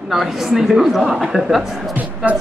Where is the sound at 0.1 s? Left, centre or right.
Centre.